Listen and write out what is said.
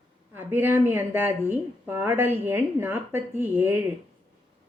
அபிராமி அந்தாதி பாடல் எண் 47.